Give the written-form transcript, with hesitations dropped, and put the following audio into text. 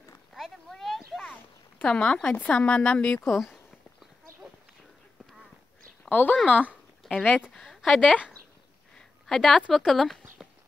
Hadi buraya gel. Tamam, hadi sen benden büyük ol. Hadi. Oldun mu? Evet. Hadi. Hadi at bakalım.